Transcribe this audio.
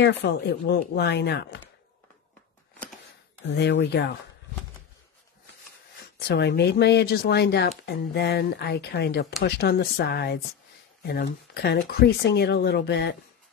Careful, it won't line up. There we go. So I made my edges lined up, and then I kind of pushed on the sides, and I'm kind of creasing it a little bit.